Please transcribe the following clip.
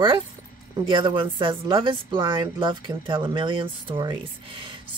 Worth. And the other one says, love is blind, love can tell a million stories.